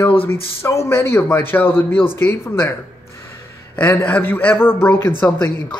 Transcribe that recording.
I mean, so many of my childhood meals came from there. And have you ever broken something